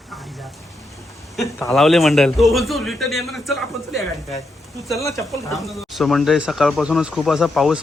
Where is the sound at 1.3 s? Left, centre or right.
Centre.